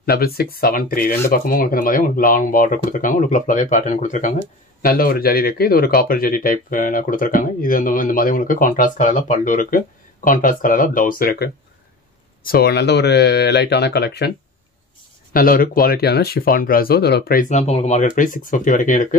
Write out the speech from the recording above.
6673. ரெண்டு பக்கமும் உங்களுக்கு இந்த மாதிரி உங்களுக்கு லாங் பார்டர் கொடுத்துருக்காங்க. உங்களுக்கு ஃபுல்லாகவே பேட்டர்ன் கொடுத்துருக்காங்க. நல்ல ஒரு ஜரி இருக்குது. இது ஒரு காப்பர் ஜரி டைப் கொடுத்துருக்காங்க. இது வந்து இந்த மாதிரி உங்களுக்கு கான்ட்ராஸ்ட் கலரில் பல்லு இருக்குது, கான்ட்ராஸ்ட் கலரில் ப்ளவுஸ் இருக்குது. ஸோ நல்ல ஒரு லைட்டான கலெக்ஷன், நல்ல ஒரு குவாலிட்டியான ஷிஃபான் பிராசோ. இதோட ப்ரைஸ்லாம் இப்போ உங்களுக்கு மார்க்கெட் ப்ரைஸ் 650 வரைக்கும் இருக்குது.